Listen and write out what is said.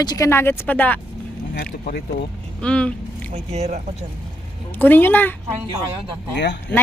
Chicken nuggets pa da. Ito pa rito, oh. May tira ko dyan. Kunin nyo na. Kain pa kayo, dante? Yeah.